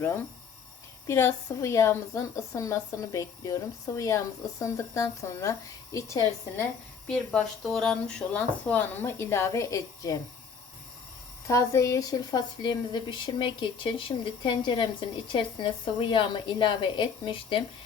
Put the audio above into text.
Biraz sıvı yağımızın ısınmasını bekliyorum. Sıvı yağımız ısındıktan sonra içerisine bir baş doğranmış olan soğanımı ilave edeceğim. Taze yeşil fasulyemizi pişirmek için şimdi tenceremizin içerisine sıvı yağımı ilave etmiştim.